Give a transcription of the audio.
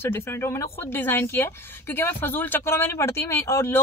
से डिफरेंट हो। मैंने खुद डिज़ाइन किया है क्योंकि मैं फजूल चक्करों में नहीं पड़ती मैं, और लोग।